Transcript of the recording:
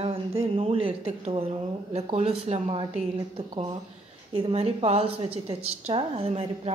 வந்து நூல் எடுத்துக்கிட்டு வரும், இல்லை கொலுசில் மாட்டி இழுத்துக்கும். இது மாதிரி பால்ஸ் வச்சு தைச்சிட்டா அது மாதிரி.